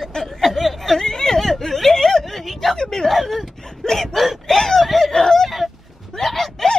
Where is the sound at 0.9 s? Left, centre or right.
Centre.